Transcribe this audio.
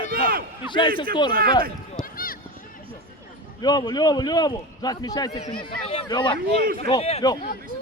Смещайся в сторону, Жак. Леву, Леву, Леву. Жак, смещайся к нему. Лева, Лев, Лев.